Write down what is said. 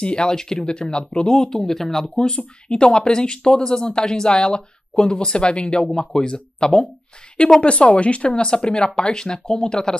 Ela adquirir um determinado produto, um determinado curso. Então, apresente todas as vantagens a ela quando você vai vender alguma coisa, tá bom? E bom, pessoal, a gente terminou essa primeira parte, né? Como tratar as